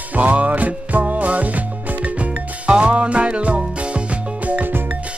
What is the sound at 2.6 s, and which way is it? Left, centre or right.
Music, right.